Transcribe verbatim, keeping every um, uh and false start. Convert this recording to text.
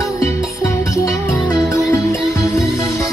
Saja.